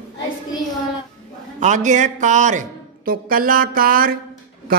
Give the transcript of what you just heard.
Ice cream वाला। आगे है कार, तो कलाकार।